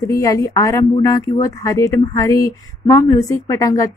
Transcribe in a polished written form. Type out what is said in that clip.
වී යලි ආරම්භ වුණා කිව්වොත් හරියටම හරි. මම මියුසික් පටන් ගත්තේ.